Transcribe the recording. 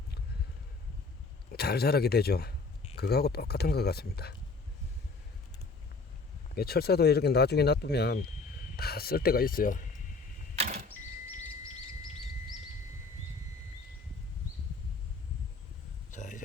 잘 자라게 되죠. 그거하고 똑같은 것 같습니다. 철사도 이렇게 나중에 놔두면 다 쓸 데가 있어요. 자, 이제.